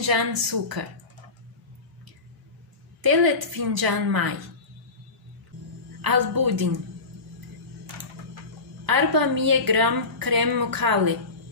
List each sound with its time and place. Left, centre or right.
0.0 s a woman's voice: right
3.0 s a woman's voice: right
5.9 s a woman's voice: right
8.8 s a woman's voice: right